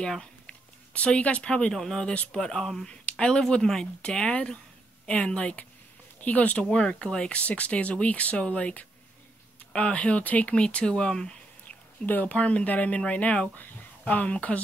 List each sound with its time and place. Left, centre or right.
0.9 s speech: left
1.7 s speech: centre
2.0 s speech: centre
12.1 s speech: left